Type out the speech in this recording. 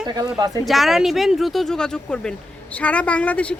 যারা নেবেন দ্রুত যোগাযোগ করবেন। সারা বাংলাদেশে।